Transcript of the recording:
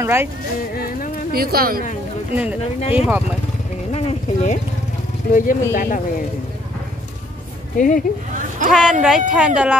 Right? You can. នេះអីហបមើល ហ្នឹងឃើញទេលុយយើងមិនបានដល់ទេ 10 right? $10.